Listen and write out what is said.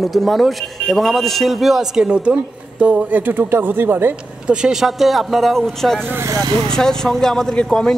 নতুন মানুষ এবং আমাদের শিল্পীও আজকে নতুন, তো একটু টুকটাক হতেই পারে। তো সেই সাথে আপনারা উৎসাহের সঙ্গে আমাদেরকে কমেন্ট।